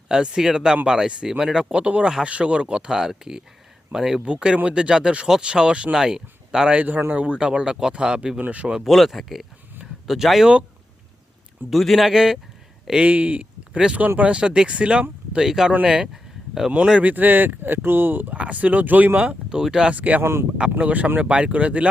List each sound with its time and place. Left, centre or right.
0.1 s speech: centre
1.7 s speech: right
6.7 s speech: right; by 8.4 s centre
8.4 s speech: right
8.8 s speech: centre
11.7 s speech: centre
12.9 s speech: right
15.4 s speech: centre
16.7 s speech: centre
17.0 s speech: right
18.3 s speech: right
20.0 s speech: right